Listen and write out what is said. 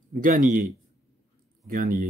Gagner, gagner.